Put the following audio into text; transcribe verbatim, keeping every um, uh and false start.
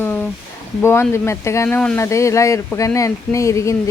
బాగుంది, మెత్తగానే ఉన్నది. ఇలా ఇరపగానే వెంటనే ఇరిగింది.